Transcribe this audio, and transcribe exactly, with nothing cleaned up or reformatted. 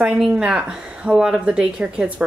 Finding that a lot of the daycare kids were